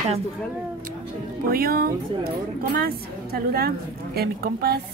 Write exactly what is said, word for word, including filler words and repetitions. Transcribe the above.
Pollo, comas, saluda. Eh, mi compas.